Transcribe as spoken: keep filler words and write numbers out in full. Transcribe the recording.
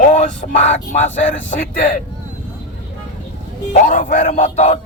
পৌষ মাঘ মাসের শীতে বরফের মতো।